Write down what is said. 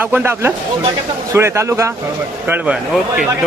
नाव कोणतं आपलं? सुळे, तालुका कळवण. ओके.